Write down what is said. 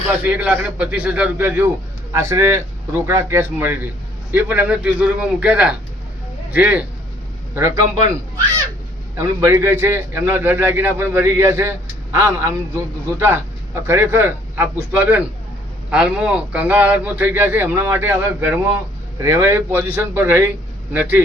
પાસે 1,25,000 રૂપિયા જેવું આશરે રોકડા કેશ મળી હતી. એ પણ એમને તિજોરીમાં મૂક્યા હતા, જે રકમ પણ એમની બળી ગઈ છે. એમના દર દાગીના પણ બળી ગયા છે. આમ જોતા ખરેખર આ પુષ્પાબેન હાલમાં કંગાળ હાલતમાં થઈ ગયા છે. એમના માટે હવે ઘરમાં રહેવા એવી પોઝિશન પર રહી નથી.